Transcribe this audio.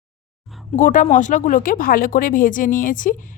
গোটা মশলাগুলোকে ভালো করে ভেজে নিয়েছি।